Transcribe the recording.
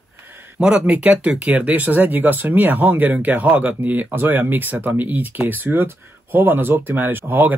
Maradt még kettő kérdés, az egyik az, hogy milyen hangerőn kell hallgatni az olyan mixet, ami így készült, hol van az optimális hallgatási.